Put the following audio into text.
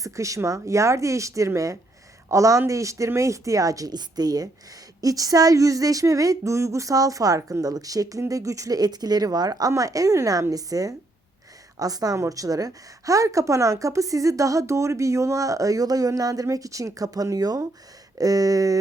Sıkışma, yer değiştirme, alan değiştirme ihtiyacı isteği, içsel yüzleşme ve duygusal farkındalık şeklinde güçlü etkileri var. Ama en önemlisi aslan burçları, her kapanan kapı sizi daha doğru bir yola yönlendirmek için kapanıyor.